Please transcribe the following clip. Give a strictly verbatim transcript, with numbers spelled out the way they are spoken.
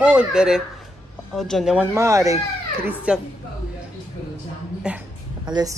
Polvere. Oggi andiamo al mare. Cristian, eh, Alessio.